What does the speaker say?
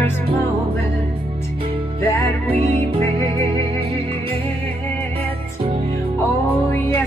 Moment that we met. Oh, yes.